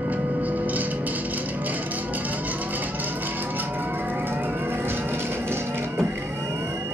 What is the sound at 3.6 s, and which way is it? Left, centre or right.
Vehicle, right.